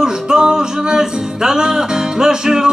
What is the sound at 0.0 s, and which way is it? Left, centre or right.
Music, centre.